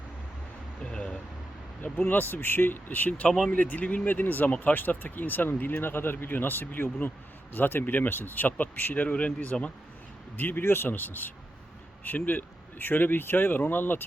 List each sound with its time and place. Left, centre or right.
0.9 s vehicle: centre
2.0 s speech: left
10.3 s speech: left